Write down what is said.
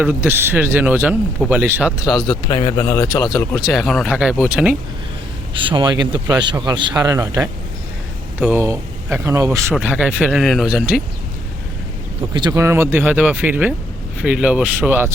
উদ্দেশ্যের যে নৌযান পূবালী 7 রাজদূত প্রাইমের ব্যানারে চলাচল করছে, এখনও ঢাকায় পৌঁছানি। সময় কিন্তু প্রায় সকাল 9:30টায়। তো এখনও অবশ্য ঢাকায় ফেরেনি নৌযানটি। তো কিছুক্ষণের মধ্যে হয়তো বা ফিরবে। ফিরলে অবশ্য আজ।